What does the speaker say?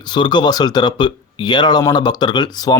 சொர்க்கவாசல் திறப்பு. ஏராளமான பக்தர்கள் சுவாமி.